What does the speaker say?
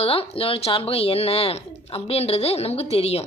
தான் இதோட சார்பகம் என்ன அப்படின்றது நமக்கு தெரியும்.